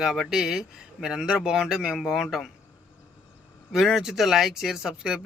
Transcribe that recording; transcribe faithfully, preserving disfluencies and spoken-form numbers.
కాబట్టి మీరందరూ బాగుంటే మేము బాగుంటాం. వీడియో నచ్చితే like, share, subscribe.